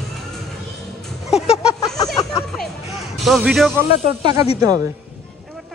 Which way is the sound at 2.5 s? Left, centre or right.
Centre.